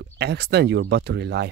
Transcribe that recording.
Extend your battery life.